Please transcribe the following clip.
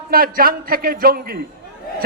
না জান থেকে জঙ্গি।